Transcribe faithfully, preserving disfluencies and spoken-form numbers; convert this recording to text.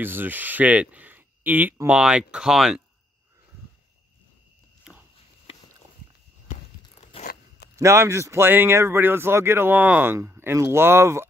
Piece of shit. Eat my cunt. No, I'm just playing, everybody. Let's all get along and love.